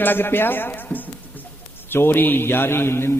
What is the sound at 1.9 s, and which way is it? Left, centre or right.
A man's voice, left.